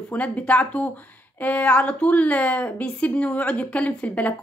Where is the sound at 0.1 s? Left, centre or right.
Left.